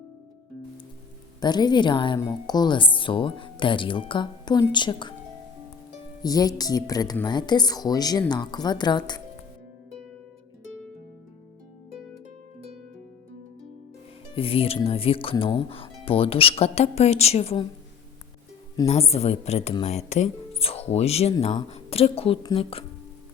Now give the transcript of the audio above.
Перевіряємо: колесо, тарілка, пончик. Які предмети схожі на квадрат? Вірно, вікно, подушка та печиво. Назви предмети, схожі на трикутник.